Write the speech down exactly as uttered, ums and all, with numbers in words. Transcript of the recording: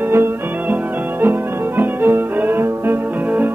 (no speech)